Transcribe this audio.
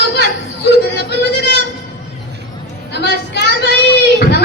लवकर सुधरलं पण होते का? नमस्कार बाई.